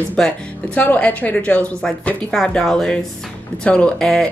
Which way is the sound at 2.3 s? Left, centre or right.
Centre.